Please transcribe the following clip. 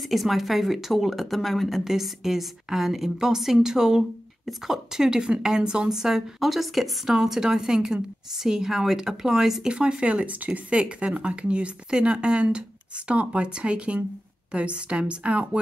This is my favorite tool at the moment, and this is an embossing tool. It's got two different ends on, so I'll just get started, I think, and see how it applies. If I feel it's too thick, then I can use the thinner end. Start by taking those stems outward.